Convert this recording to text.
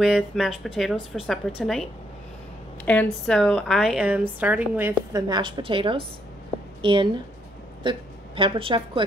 With mashed potatoes for supper tonight. And so I am starting with the mashed potatoes in the Pampered Chef